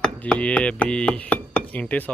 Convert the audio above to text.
जी ये अभी ईंटें।